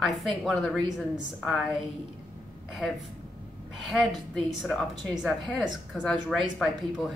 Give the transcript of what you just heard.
I think one of the reasons I have had the sort of opportunities I've had is because I was raised by people.